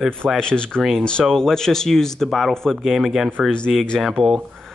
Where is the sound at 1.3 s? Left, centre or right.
Centre.